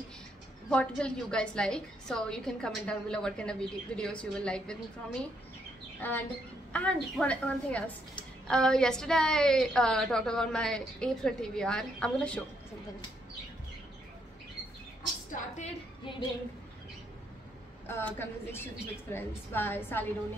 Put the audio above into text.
What will you guys like? So you can comment down below what kind of videos you will like with me from me. And one thing else. Yesterday I talked about my April TBR. I'm gonna show something. I started reading Conversations with Friends by Sally Rooney.